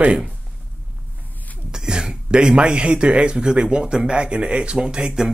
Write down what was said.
They might hate their ex because they want them back and the ex won't take them